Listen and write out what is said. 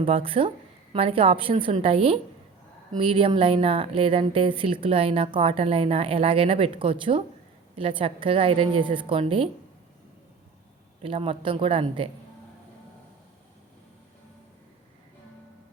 Box మనకి options ఉంటాయి. మీడియంలో అయినా లేదంటే సిల్క్లో అయినా కాటన్లో అయినా ఎలాగైనా పెట్టుకోవచ్చు. ఇలా చక్కగా ఐరన్ చేసేసుకోండి. ఇలా మొత్తం కూడా అంతే.